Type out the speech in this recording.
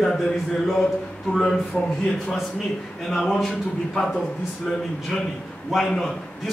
That there is a lot to learn from here, trust me, and I want you to be part of this learning journey. Why not? This